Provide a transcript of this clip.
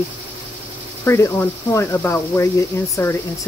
Pretty on point about where you insert it into